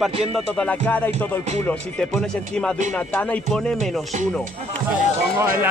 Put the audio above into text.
Partiendo toda la cara y todo el culo. Si te pones encima de una tana y pone -1. Si me pongo en la